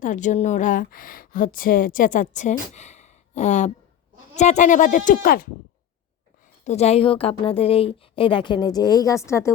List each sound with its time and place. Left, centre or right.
0.0 s speech: left
6.7 s speech: left